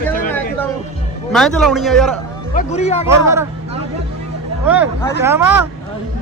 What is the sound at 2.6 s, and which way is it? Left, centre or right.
Speech, left.